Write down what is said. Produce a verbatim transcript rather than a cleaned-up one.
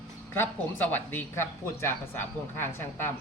ครับผมสวัสดีครับพูดจาภาษาพ่วงข้างช่างตั้ม